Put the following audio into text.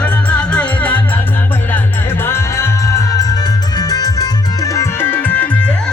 नाचे.